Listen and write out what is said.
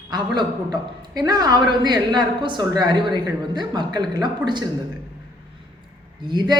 அவ்வளோ கூட்டம். ஏன்னா அவர் வந்து எல்லாருக்கும் சொல்கிற அறிவுரைகள் வந்து மக்களுக்கெல்லாம் பிடிச்சிருந்தது. இதை